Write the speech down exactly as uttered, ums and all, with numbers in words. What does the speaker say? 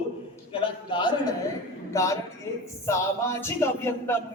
त्याला कारण आहे, कारण एक सामाजिक अभियंता.